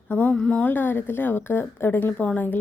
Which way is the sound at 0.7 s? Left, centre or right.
Left.